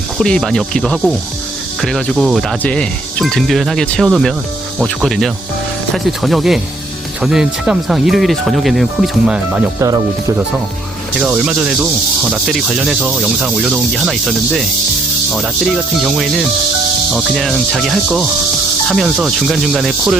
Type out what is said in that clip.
콜이 많이 없기도 하고 그래가지고 낮에 좀 든든하게 채워놓으면 좋거든요. 사실 저녁에 저는 체감상 일요일에 저녁에는 콜이 정말 많이 없다라고 느껴져서 제가 얼마 전에도 낫들이 관련해서 영상 올려놓은 게 하나 있었는데 낫들이 같은 경우에는 그냥 자기 할 거 하면서 중간중간에 콜을